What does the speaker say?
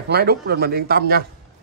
Máy đúc nên mình yên tâm nha.